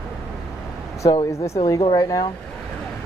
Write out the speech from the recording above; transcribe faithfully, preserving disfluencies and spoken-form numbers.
So is this illegal right now?